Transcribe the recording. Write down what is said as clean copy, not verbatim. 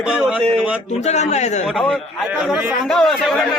होते. तुमचं काम काय आहे तर? अहो, ऐका जरा, सांगा.